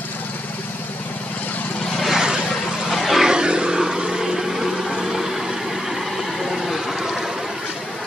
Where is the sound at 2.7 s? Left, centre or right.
Centre.